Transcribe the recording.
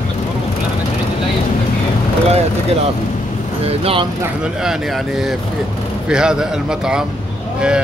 لحمة خروف، لحمة عجل، اي شيء بدك اياه. الله يعطيك العافية. نعم، نحن الآن يعني في هذا المطعم.